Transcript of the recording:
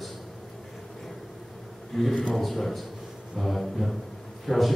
We get to call this Rex. You know, Carol.